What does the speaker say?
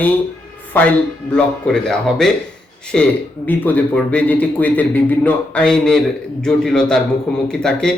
File block করে দেওয়া হবে, সে বিপদে পড়বে, যেটি কুয়েতের বিভিন্ন আইনের জটিলতার মুখোমুখি তাকে।